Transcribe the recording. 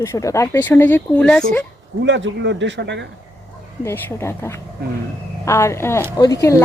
200 টাকা। আর পেছনে যে কুল আছে? কুল আছে, ওগুলো 150 টাকা। 150 টাকা। আর ওদিকে।